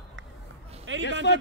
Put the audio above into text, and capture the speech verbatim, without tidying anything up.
Eric a început.